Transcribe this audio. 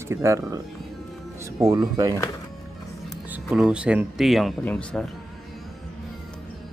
Sekitar 10 kayaknya, 10 cm yang paling besar.